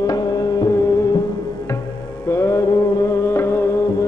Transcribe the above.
करुणा।